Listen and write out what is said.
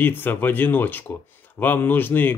Биться в одиночку. Вам нужны.